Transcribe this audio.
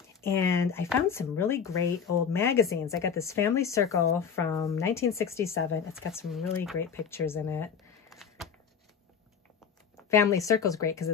And I found some really great old magazines. I got this Family Circle from 1967. It's got some really great pictures in it. Family Circle's great because